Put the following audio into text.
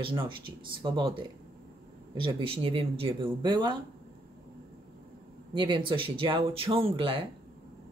Swobody. Żebyś nie wiem gdzie był, była, nie wiem co się działo, ciągle.